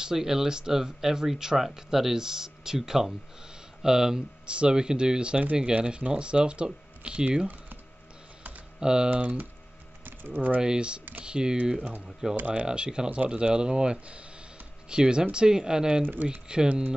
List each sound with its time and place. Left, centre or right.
0.0 s speech: centre; by 7.8 s right
8.7 s speech: centre
9.2 s speech: right
10.0 s ratchet: right
10.6 s speech: centre
12.4 s speech: right
12.6 s speech: centre
16.0 s speech: right
16.3 s speech: centre